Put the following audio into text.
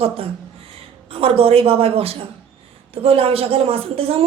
কথা, আমার ঘরেই বাবাই বসা। তো কইলো আমি সকালে মাছ আনতে যাবো।